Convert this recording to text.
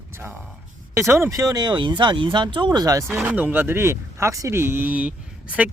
자, 저는 표현해요. 인산 쪽으로 잘 쓰는 농가들이 확실히 이 색.